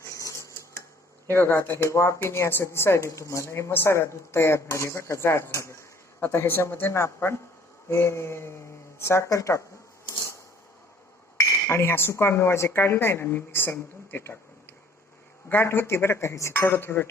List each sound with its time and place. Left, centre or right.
0.0 s dishes: left
1.3 s a woman's voice: left
11.3 s a woman's voice: left
15.4 s a woman's voice: left